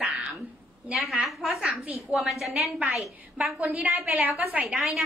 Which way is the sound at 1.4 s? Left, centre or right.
Right.